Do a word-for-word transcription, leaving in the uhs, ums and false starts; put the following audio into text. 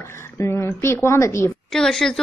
嗯，避光的地方。这个是做。